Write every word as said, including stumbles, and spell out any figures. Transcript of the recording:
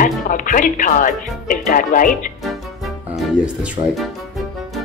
Card credit cards, is that right? Uh, yes, that's right.